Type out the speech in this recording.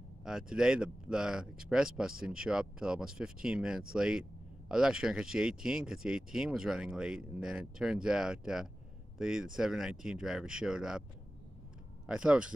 Today the express bus didn't show up till almost 15 minutes late. I was actually going to catch the 18 because the 18 was running late, and then it turns out the 719 driver showed up. I thought it was